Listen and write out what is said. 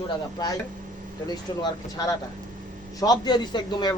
টাকা প্রায়। তাহলে স্টোন ওয়ার্ক ছাড়াটা সব দিয়ে দিচ্ছে একদম।